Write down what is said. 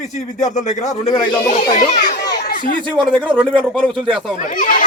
విద్యార్థుల దగ్గర 2500 రూపాయలు, సిఈసి వాళ్ళ దగ్గర 2000 రూపాయలు వసూలు చేస్తా ఉన్నారు.